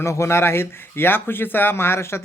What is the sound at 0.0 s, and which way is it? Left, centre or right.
Speech, left.